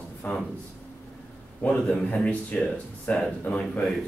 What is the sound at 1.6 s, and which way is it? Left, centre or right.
A man's voice, centre.